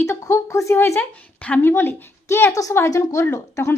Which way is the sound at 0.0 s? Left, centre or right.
Left.